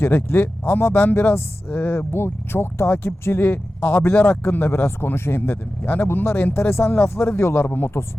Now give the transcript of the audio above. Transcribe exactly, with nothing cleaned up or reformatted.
Gerekli. Ama ben biraz e, bu çok takipçili abiler hakkında biraz konuşayım dedim. Yani bunlar enteresan lafları diyorlar bu motosiklet.